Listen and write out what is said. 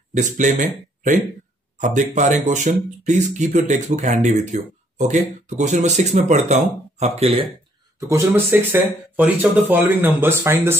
Display में, right? आप देख पा रहे हैं question. Please keep your text book handy with you. Okay, तो क्वेश्चन नंबर 6 में पढ़ता हूं आपके लिए। तो क्वेश्चन नंबर 6 है, for each of the following numbers find the